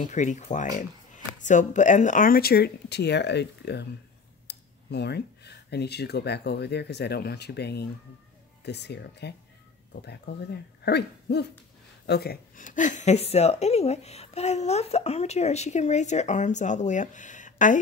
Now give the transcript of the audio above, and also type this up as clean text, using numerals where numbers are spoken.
Pretty quiet. So, but and the armature, Tiara, Lauren, I need you to go back over there because I don't want you banging this here, okay? Go back over there. Hurry, move. Okay. So anyway, but I love the armature. She can raise her arms all the way up.